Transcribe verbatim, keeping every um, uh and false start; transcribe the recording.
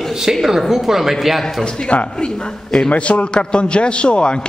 Sembra una cupola, ma è piatto. Ah. Prima. Eh, ma è solo il cartongesso o anche